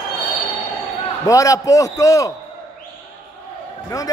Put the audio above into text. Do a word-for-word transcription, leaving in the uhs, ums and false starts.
Bora, Porto! Não.